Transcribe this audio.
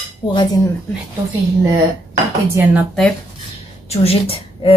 وغادي نحطو فيه الكيكه ديالنا طيب توجد.